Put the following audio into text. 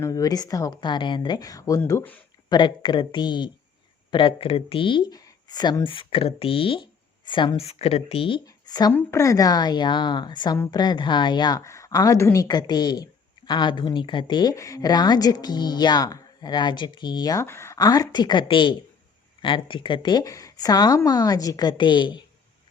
ವಿವರಿಸ್ತಾ ಹೋಗ್ತಾರೆ ಅಂದರೆ, ಒಂದು ಪ್ರಕೃತಿ, ಸಂಸ್ಕೃತಿ, ಸಂಪ್ರದಾಯ, ಆಧುನಿಕತೆ, ರಾಜಕೀಯ, ಆರ್ಥಿಕತೆ, ಸಾಮಾಜಿಕತೆ.